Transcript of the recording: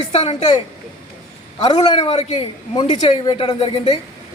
ఇస్తానంటే అర్హులైన వారికి మొండి చేయి పెట్టడం జరిగింది.